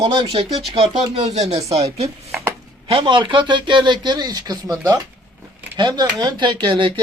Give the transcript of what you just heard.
Kolay bir şekilde çıkartabilme özelliğine sahiptir. Hem arka tekerlekleri iç kısmında hem de ön tekerlekleri.